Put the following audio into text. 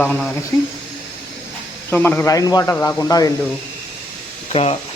ఉన్నదనేసి. So మనకు rain water రాకుండా వీళ్ళు ఇక.